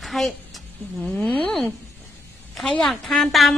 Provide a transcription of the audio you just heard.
ใครอยากทานตาม